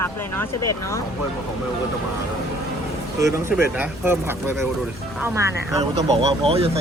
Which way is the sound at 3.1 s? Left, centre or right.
Centre.